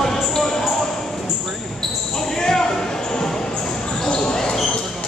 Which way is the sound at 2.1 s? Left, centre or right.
Centre.